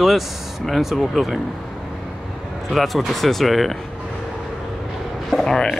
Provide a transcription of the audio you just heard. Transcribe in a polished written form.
Municipal Building. So that's what this is right here. All right.